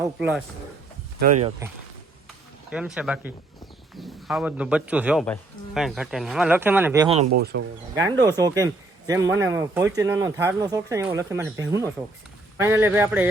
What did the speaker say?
9 plus. જોઈ લો કે કેમ છે બાકી. આ બધું બચ્ચું છે હો ભાઈ, કઈ ઘટે નહીં. એમાં લખે મને ભેહુંનો બહુ શોખ છે. ગાંડો શોખ એમ, જેમ મને ફોર્ચ્યુનરનો થારનો શોખ છે ને, એવો લખે મને ભેહુંનો શોખ છે. ફાઇનલી ભાઈ આપણે.